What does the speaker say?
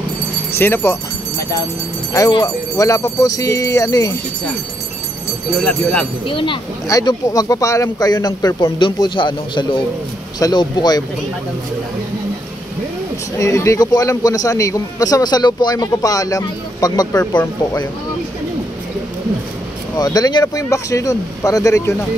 Sino po? Madam Ay, wala pa po si ano eh. Viola, Viola. Yun na. Ay, doon po, magpapaalam kayo ng perform. Doon po sa ano, sa loob. Sa loob po kayo pupunta. Madam Viola. Eh, hindi ko po alam kung nasaan eh. Basta sa loob po kayo magpapaalam pag mag-perform po kayo. Oh, dali niyo na po yung box niyo doon para diretso na.